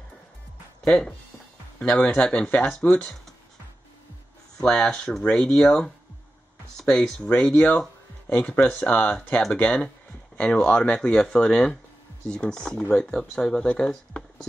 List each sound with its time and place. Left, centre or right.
0.8 s speech: centre
4.6 s speech: centre